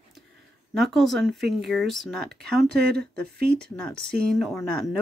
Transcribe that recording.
Knuckles and fingers not counted, the feet not seen or not